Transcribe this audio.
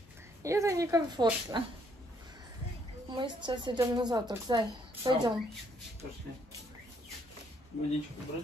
И это некомфортно. Мы сейчас идем на завтрак. Зай, пойдем. Пошли. Водичку брать.